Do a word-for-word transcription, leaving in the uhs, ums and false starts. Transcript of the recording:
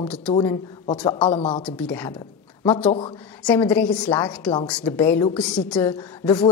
Om te tonen wat we allemaal te bieden hebben. Maar toch zijn we erin geslaagd langs de Bijloke site, de